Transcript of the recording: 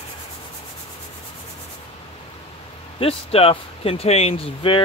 This stuff contains